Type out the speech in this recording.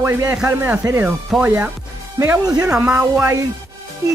Voy a dejarme de hacer el polla. Mega evoluciona a Mawile. Y